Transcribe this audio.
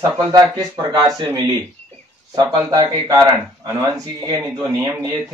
सफलता किस प्रकार से मिली? सफलता के कारण आनुवंशिकी के जो नियम दिए थे।